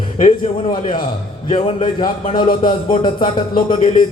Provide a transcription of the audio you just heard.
हे जेवणवाल्या, जेवण लय झाक बनवलं होतं, बोट चाटत लोक गेली.